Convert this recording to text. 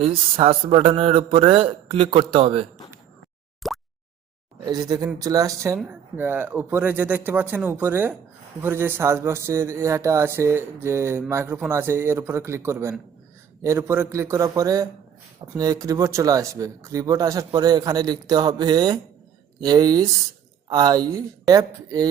এই সার্চ বাটনের উপরে ক্লিক করতে হবে। এই যে দেখেন চলে আসছেন, উপরে যে দেখতে পাচ্ছেন, উপরে উপরে যে সার্চ বক্সের এটা আছে, যে মাইক্রোফোন আছে, এর উপরে ক্লিক করবেন। এর উপরে ক্লিক করার পরে আপনি কিবোর্ড চলে আসবে। কিবোর্ড আসার পরে এখানে লিখতে হবে HIF।